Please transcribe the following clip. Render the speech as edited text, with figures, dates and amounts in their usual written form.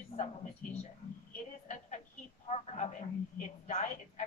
Supplementation. It is a key part of it. It's diet, it's